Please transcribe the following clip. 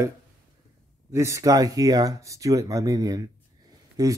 This guy here, Stuart, my minion, who's